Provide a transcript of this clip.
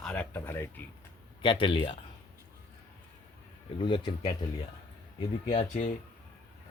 আর একটা variety cattleya, এগুলো দেখছেন ক্যাটেলিয়া। এদিকে আছে।